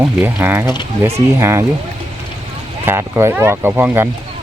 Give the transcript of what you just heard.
เหลือหาครับเหลือสี่หาอยู่ ขาดก็ไปออกกับพ้องกัน